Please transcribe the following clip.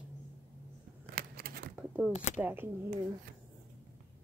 Put those back in here.